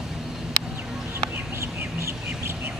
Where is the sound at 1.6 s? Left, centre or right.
Right.